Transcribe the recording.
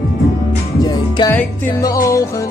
Jij kijkt in mijn ogen.